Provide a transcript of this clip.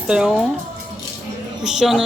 어때요? 쿠션은.